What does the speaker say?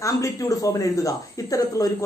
Amplitude ഫോമിൽ എഴുതുക. ഇത്തരത്തിലുള്ള ഒരു